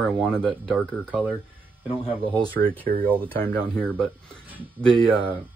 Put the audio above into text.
I wanted that darker color. I don't have the holster I carry all the time down here, but the